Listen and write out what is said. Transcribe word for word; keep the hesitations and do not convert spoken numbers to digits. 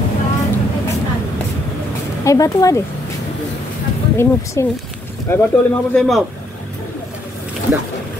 Air batu ada? Lima persen. Air batu lima persen, Bob. Dah.